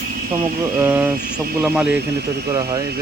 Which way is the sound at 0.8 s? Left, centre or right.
Centre.